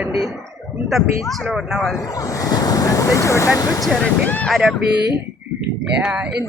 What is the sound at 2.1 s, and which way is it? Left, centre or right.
Speech, left.